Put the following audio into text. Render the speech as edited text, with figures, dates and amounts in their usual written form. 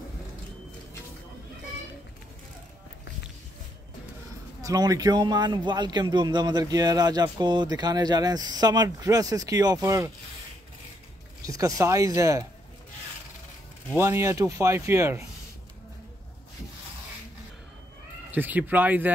अस्सलाम वालेकुम and welcome to Hamza Mother Care. आज आपको दिखाने जा रहे हैं समर ड्रेसेस की ऑफ़र, जिसका साइज़ है 1 year to 5 year, जिसकी प्राइस है।